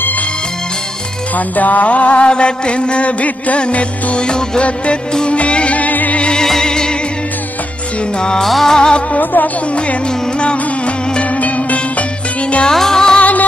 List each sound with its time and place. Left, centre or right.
1.3 s music: left
2.2 s music: left
5.8 s music: left
6.3 s music: centre
8.2 s music: left
9.2 s music: left
11.3 s music: left
12.7 s music: centre
13.2 s music: left